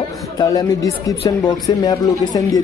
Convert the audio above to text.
তাহলে আমি ডিসক্রিপশন বক্সে ম্যাপ লোকেশন দিয়ে।